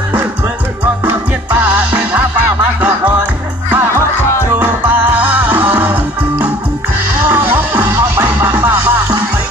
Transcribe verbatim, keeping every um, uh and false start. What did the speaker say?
เบิ่งฮอดเพียนป้าเดินหาป้ามาก็ฮอนป้าฮอดอยู่ป้า เอาไปป้าป้าป้าไป